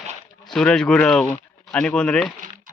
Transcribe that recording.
सूरज गुरव आणि कोण रे?